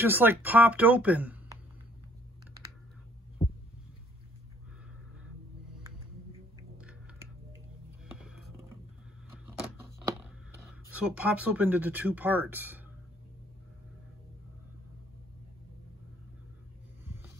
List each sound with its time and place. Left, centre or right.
0.0 s speech: centre
3.4 s heart sounds: centre
8.2 s music: centre
10.6 s speech: centre